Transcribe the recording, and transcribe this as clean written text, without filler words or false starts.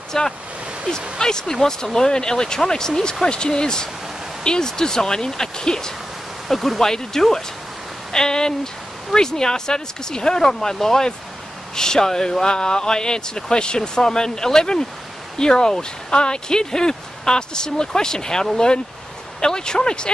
He basically wants to learn electronics, and his question is, is designing a kit a good way to do it? And the reason he asked that is because he heard on my live show I answered a question from an 11-year-old kid who asked a similar question, how to learn electronics.